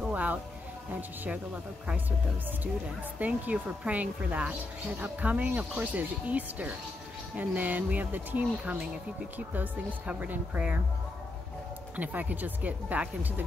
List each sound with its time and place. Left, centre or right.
0.1 s music: right
3.2 s speech: right
10.0 s speech: right
12.0 s speech: right